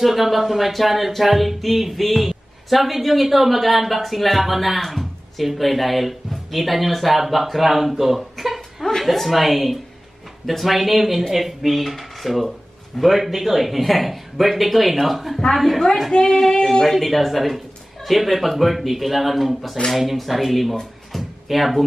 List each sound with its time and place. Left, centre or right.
0.0 s speech: centre
16.1 s speech: centre
16.8 s speech: centre
21.1 s a sound: centre